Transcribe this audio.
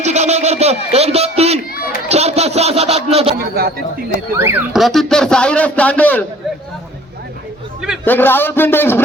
कमाई करतो. 1, 2, 3, 4, 5, 6, 7, 8, 9. प्रत्युत्तर साईरस तांडेल. एक रावलपिंडी एक्सप्रेस.